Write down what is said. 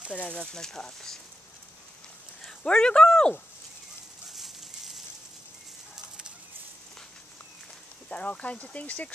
But I love my pups. Where'd you go? We got all kinds of things to